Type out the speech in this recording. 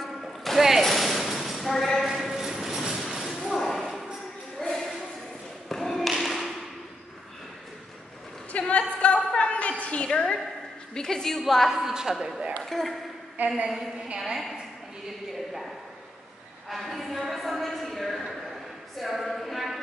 Good. Target. Good boy. Tim, let's go from the teeter because you lost each other there. Okay. And then you panicked and you didn't get it back. He's nervous on the teeter, so he cannot.